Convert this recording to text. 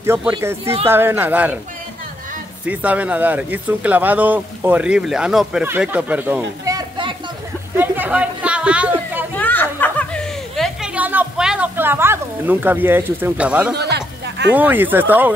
Yo porque sí sabe nadar. Sí sabe nadar. Hizo un clavado horrible. Ah, no, perfecto, perdón. Perfecto. El mejor clavado que ha visto yo. Es que yo no puedo clavado. ¿Nunca había hecho usted un clavado? No, Uy, se está ahogando.